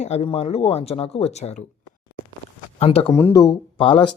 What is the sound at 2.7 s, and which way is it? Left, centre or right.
Speech, left.